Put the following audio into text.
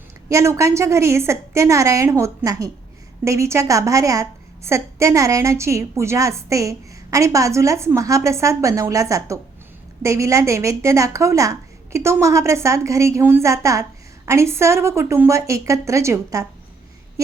या लोकांच्या घरी सत्यनारायण होत नाही. देवीच्या गाभाऱ्यात सत्यनारायणाची पूजा असते आणि बाजूलाच महाप्रसाद बनवला जातो. देवीला नैवेद्य दाखवला की तो महाप्रसाद घरी घेऊन जातात आणि सर्व कुटुंब एकत्र जेवतात.